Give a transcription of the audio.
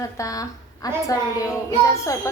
आता आजचा व्हिडिओ, उद्या स्वयंपाक.